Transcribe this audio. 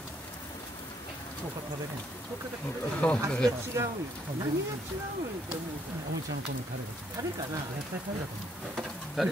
そうか食べれん。味が違う。何が違うんって思う。おみちゃんこのタレが違う。タレかな。絶対タレだと思う。